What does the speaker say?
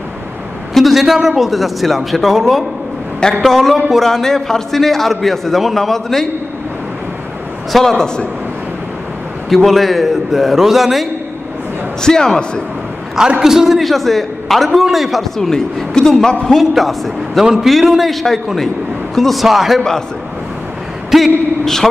কিন্তু যেটা আমরা বলতে চাচ্ছিলাম সেটা হলো, একটা হলো কোরআনে ফার্সি নেই, আরবি আছে, যেমন নামাজ নেই সলাত আছে, কি বলে রোজা নেই সিয়াম আছে। আর কিছু জিনিস আছে আরবিও নেই ফার্সিও নেই, কিন্তু মাফহুমটা আছে, যেমন পীরও নেই শাইখও নেই, কিন্তু সাহেব আছে। ঠিক।